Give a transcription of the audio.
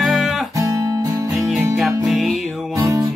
And you got me wanting.